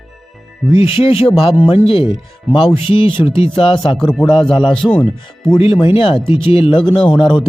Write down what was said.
विशेष बाब म्हणजे मावशी श्रुतीचा साखरपुडा झाला असून पुढील महिन्यात तिचे लग्न होणार होते.